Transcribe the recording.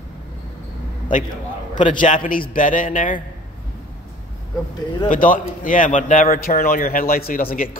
Like, put a Japanese betta in there. A betta? But don't, yeah, but never turn on your headlights so he doesn't get